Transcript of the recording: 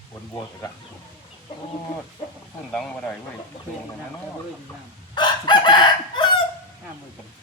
บนบัวแต่ละ โอ้ยขึ้นหลังบ่ได้เว้ย เคยน้ำเคยน้ำ น้ำมือ